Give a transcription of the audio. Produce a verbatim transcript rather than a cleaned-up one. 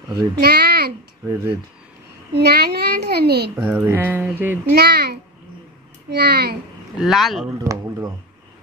Red. Nut. Red red. নান মানে red. হ্যাঁ, red. হ্যাঁ, রেড। লাল লাল। লাল। আর উল্টো নাও, উল্টো নাও।